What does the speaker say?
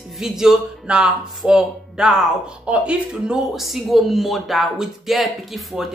Video na for thou, or if you know single mother with girl pikin for.